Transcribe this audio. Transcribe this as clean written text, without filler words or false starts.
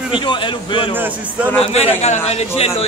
Fino è lo vero. A me regalano LG.